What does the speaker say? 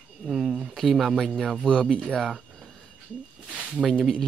Khi mà mình vừa bị.